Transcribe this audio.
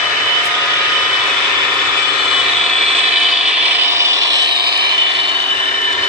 (no speech)